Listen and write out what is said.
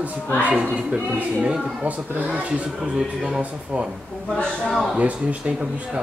Esse conceito de pertencimento e possa transmitir isso para os outros da nossa forma. E é isso que a gente tenta buscar.